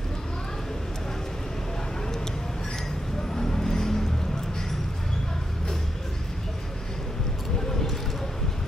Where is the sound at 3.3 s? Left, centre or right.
Centre.